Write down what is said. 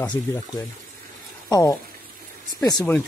Servire a quello. Oh, spesso e volentieri.